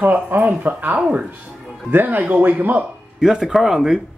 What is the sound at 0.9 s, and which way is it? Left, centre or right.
Speech, right.